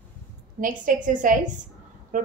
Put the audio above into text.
Next exercise.